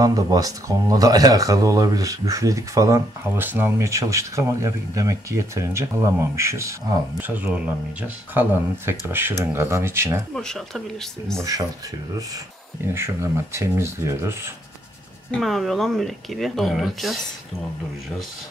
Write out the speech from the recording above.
Da bastık. Onunla da alakalı olabilir. Üfledik falan, havasını almaya çalıştık ama demek ki yeterince alamamışız. Almıyorsa zorlamayacağız. Kalanını tekrar şırıngadan içine boşaltabilirsiniz. Boşaltıyoruz. Yine şöyle hemen temizliyoruz. Mavi olan mürekkebi dolduracağız. Evet, dolduracağız.